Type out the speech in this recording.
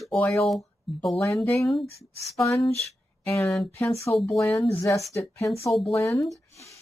Oil blending sponge and pencil blend, Zest-it pencil blend.